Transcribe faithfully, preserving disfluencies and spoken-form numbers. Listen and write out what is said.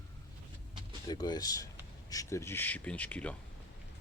Tego jest czterdzieści pięć kilo.